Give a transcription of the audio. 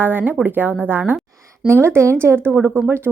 തന്നെ കുടിക്കാവുന്നതാണ്. നിങ്ങൾ തേൻ ചേർത്ത് കൊടുക്കുമ്പോൾ